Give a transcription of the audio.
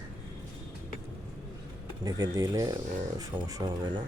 ঢেকে দিলে সমস্যা হবে না।